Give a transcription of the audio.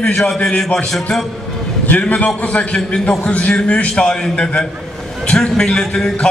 Mücadeleyi başlatıp 29 Ekim 1923 tarihinde de Türk milletinin